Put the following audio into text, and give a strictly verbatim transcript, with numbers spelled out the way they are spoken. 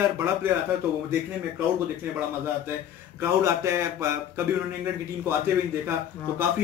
बड़ा प्लेयर आता है तो वो देखने में, क्राउड को देखने में बड़ा मजा आता है। क्राउड आता है, कभी उन्होंने इंग्लैंड की टीम को आते हुए नहीं देखा, तो काफी।